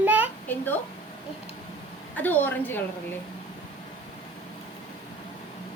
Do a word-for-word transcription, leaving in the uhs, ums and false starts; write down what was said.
എന്തോ അത് ഓറഞ്ച് കളറല്ലേ?